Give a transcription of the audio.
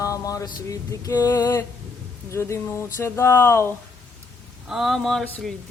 আমার স্মৃতিকে যদি মুছে দাও, আমার স্মৃতি।